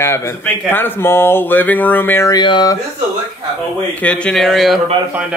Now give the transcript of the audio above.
Cabin. It's a big cabin. Kind of small living room area. This is a lit cabin. Oh wait, kitchen area. We're about to find